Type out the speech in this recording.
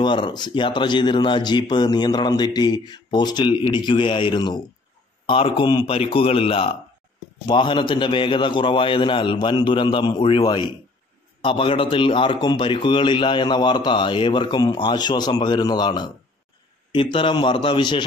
യാത്ര ചെയ്തിരുന്ന ജീപ്പ് നിയന്ത്രണം തെറ്റി പോസ്റ്റിൽ ഇടിക്കുകയായിരുന്നു. ആർക്കും പരിക്കുകളില്ല. വാഹനത്തിന്റെ വേഗത കുറവായതിനാൽ വൻ ദുരന്തം ഒഴിവായി. അപകടത്തിൽ ആർക്കും പരിക്കുകളില്ല എന്ന വാർത്ത ഏവർക്കും ആശ്വാസം പകരുന്നതാണ്. ഇത്തരം വാർത്താവിശേഷ.